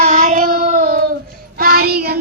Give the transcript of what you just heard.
താരികം.